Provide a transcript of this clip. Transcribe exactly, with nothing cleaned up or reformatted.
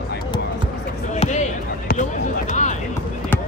You almost just died.